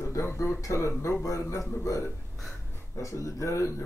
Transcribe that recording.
Don't go telling nobody nothing about it. I said, you got it in your